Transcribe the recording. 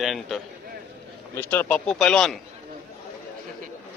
8. Mister Pappu Pailwaan.